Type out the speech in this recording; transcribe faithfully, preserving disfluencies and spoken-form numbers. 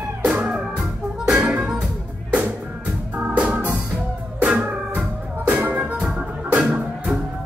(no speech)